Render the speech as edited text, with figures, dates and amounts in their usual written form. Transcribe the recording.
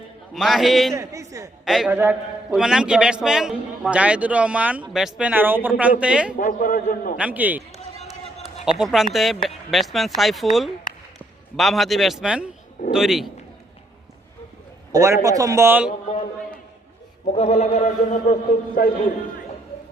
মাহিন, এই, তোমার নাম কি? Batsman Zahidur Rahman batsman. আর অপর প্রান্তে বল করার জন্য নাম কি? অপর প্রান্তে ব্যাটসম্যান সাইফুল, বাম হাতি ব্যাটসম্যান তৈরি। ওভারের প্রথম বল। মোকাবেলা করার জন্য প্রস্তুত সাইফুল।